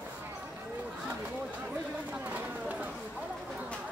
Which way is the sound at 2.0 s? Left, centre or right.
Right.